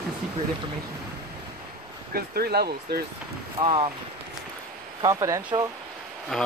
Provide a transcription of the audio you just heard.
Secret information. Because three levels. There's confidential.